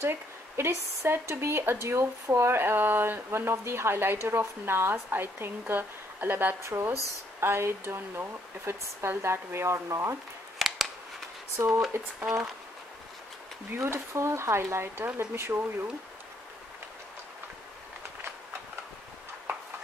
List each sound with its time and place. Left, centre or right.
0.0 s speech: right
3.3 s a woman's voice: right
6.6 s speech: right
11.5 s speech: right
13.7 s speech: right